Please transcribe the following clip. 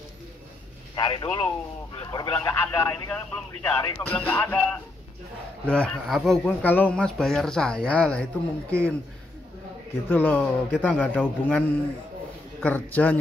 Cari dulu, baru bilang nggak ada. Ini kan belum dicari, kok bilang nggak ada. Lah, apa hubungan kalau Mas bayar saya lah itu mungkin gitu loh. Kita nggak ada hubungan kerja.